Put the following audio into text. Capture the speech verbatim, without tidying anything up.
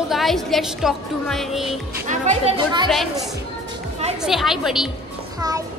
Guys, let's talk to my one of the good friends. Say hi, buddy. Hi.